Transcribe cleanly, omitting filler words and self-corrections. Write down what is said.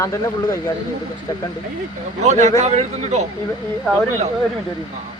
ഞാൻ തന്നെ ഫുള്ള് കൈകാര്യം ചെയ്ത് ചെക്കണ്ട്. ഒരു മിനിറ്റ്, ഒരു മിനിറ്റ്.